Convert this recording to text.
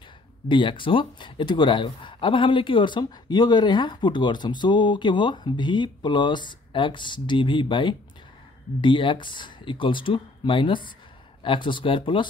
dx हो। यति कुरा आयो। अब हामीले के गर्छौँ, यो गरेर यहाँ पुट गर्छौँ। सो के भयो, v plus x dv by dx equals to minus x square plus।